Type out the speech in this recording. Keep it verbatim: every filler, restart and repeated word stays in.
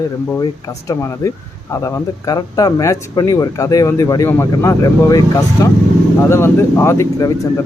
ரொம்பவே கஷ்டமானது. அதை வந்து கரெக்டாக மேட்ச் பண்ணி ஒரு கதையை வந்து வடிவமாக்கணும்னா ரொம்பவே கஷ்டம். அதை வந்து ஆதிக் ரவிச்சந்திரன்.